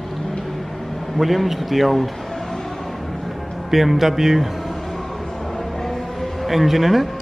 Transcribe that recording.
Williams with the old BMW engine in it.